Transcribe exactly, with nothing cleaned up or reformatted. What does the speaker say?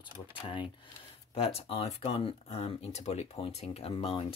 To obtain. But I've gone um, into bullet pointing and mind.